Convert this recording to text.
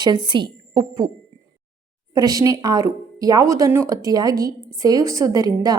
C ಉಪ್ಪು. ಪ್ರಶ್ನೆ 6: ಯಾವುದನ್ನು ಅತಿಯಾಗಿ ಸೇವಿಸುವುದರಿಂದ